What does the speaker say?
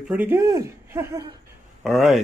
Pretty good. All right.